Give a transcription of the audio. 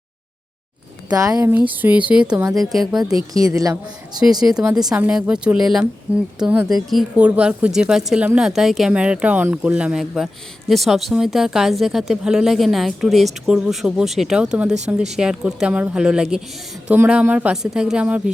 তাই আমি শুয়ে শুয়ে তোমাদেরকে একবার দেখিয়ে দিলাম, শুয়ে শুয়ে তোমাদের সামনে একবার চলে এলাম। তোমাদের কী করবো আর খুঁজে পাচ্ছিলাম না, তাই ক্যামেরাটা অন করলাম একবার। যে সব সময় তো আর কাজ দেখাতে ভালো লাগে না, একটু রেস্ট করবো, শোবো, সেটাও তোমাদের সঙ্গে শেয়ার করতে আমার ভালো লাগে। তোমরা আমার পাশে থাকলে আমার।